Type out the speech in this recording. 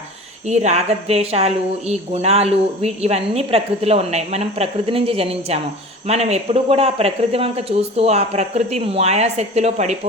ఈ రాగద్వేషాలు, ఈ గుణాలు ఇవన్నీ ప్రకృతిలో ఉన్నాయి. మనం ప్రకృతి నుంచి జనించాము. మనం ఎప్పుడు కూడా ఆ ప్రకృతి వంక చూస్తూ ఆ ప్రకృతి మాయాశక్తిలో పడిపో.